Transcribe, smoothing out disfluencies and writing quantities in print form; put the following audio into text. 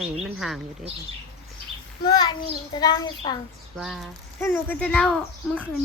มันห่างอยู่เด้ เมื่อวานนี้หนูจะเล่าให้ฟัง ว่า แล้วหนูก็จะเล่าเมื่อคืน